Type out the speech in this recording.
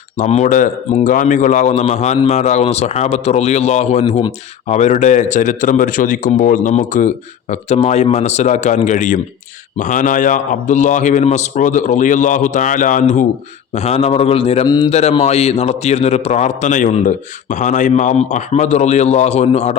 നമ്മുടെ മുൻഗാമികളാകുന്ന മഹാന്മാരാകുന്ന സ്വഹാബത്ത് റളിയല്ലാഹു അൻഹും അവരുടെ ചരിത്രം പരിശോധിക്കുമ്പോൾ നമുക്ക് വ്യക്തമായും മനസ്സിലാക്കാൻ കഴിയും. മഹാനായ അബ്ദുല്ലാഹിബിൻ മസ്ഊദ് റളിയല്ലാഹു തആല അൻഹു മഹാനവറുകൾ നിരന്തരമായി നടത്തിയിരുന്നൊരു പ്രാർത്ഥനയുണ്ട്. മഹാനായ ഇമാം അഹ്മദ് റളിയല്ലാഹു അൻഹു.